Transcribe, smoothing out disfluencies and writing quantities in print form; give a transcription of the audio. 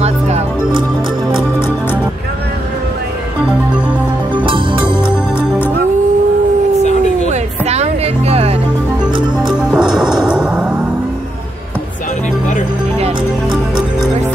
Let's go. Ooh, it sounded good. It sounded even better. It did.